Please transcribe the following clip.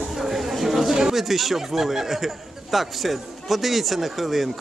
Обидві щоб були. Так, все, подивіться на хвилинку.